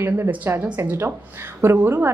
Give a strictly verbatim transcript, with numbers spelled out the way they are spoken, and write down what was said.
டிஸ்சார்ஜும் செஞ்சுட்டோம். ஒரு ஒரு வாரம்.